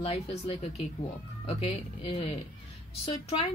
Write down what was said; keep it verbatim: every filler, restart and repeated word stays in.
Life is like a cakewalk, okay? Uh, so try.